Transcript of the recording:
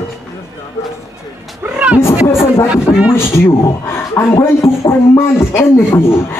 This person that bewitched you, I'm going to command anything.